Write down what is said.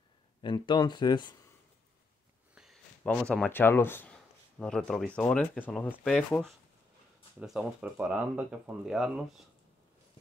Entonces vamos a machar los retrovisores, que son los espejos. Los estamos preparando, hay que fondearlos.